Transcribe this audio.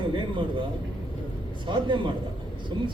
ಏನು ಮಾಡ್ದ? ಸಾಧನೆ ಮಾಡ್ದ. ಸುಮ್ಮನೆ.